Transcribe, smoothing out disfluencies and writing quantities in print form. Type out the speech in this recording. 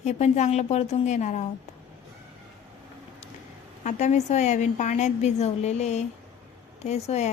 हे पण चांगलं परतून घेणार आहोत. आता मी सोयाबीन पाण्यात भिजवलेले, ते.